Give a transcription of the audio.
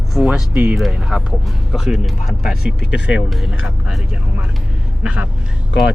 Full HD เลยนะครับผมก็คือ 1080 พิกเซลเลยนะครับรายละเอียดของมันนะครับ ก็